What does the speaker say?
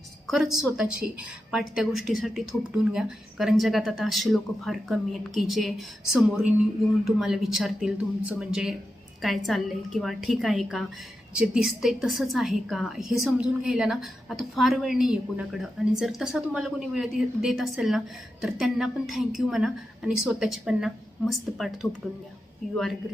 खरंच स्वतःची पाठ त्या गोष्टीसाठी थोपटून घ्या, कारण जगात आता असे लोक फार कमी आहेत की जे समोर येऊन तुम्हाला विचारतील तुमचं म्हणजे काय चाललंय किंवा ठीक आहे का, जे दिसतंय तसंच आहे का, हे समजून घ्यायला ना आता फार वेळ नाही आहे कुणाकडं. आणि जर तसा तुम्हाला कोणी वेळ देत असेल ना, तर त्यांना पण thank you म्हणा आणि स्वतःची पण ना मस्त पाठ थोपटून घ्या. You are great.